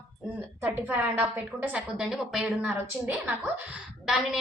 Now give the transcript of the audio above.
35.5 పెట్టుకుంటే సరిపోద్దండి. 37.5 వచ్చింది నాకు. దాన్ని నేను.